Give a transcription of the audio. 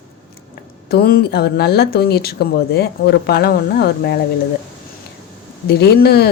அவர் நல்லா தூங்கிட்டு இருக்கும்போது ஒரு பழம் ஒன்று அவர் மேலே விழுது. திடீர்னு.